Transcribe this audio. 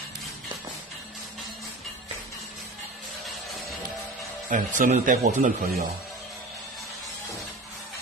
哎，这妹子带货真的可以啊。